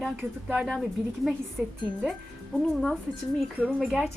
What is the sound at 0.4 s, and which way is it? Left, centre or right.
Speech, centre.